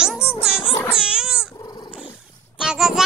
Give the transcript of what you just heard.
Kako.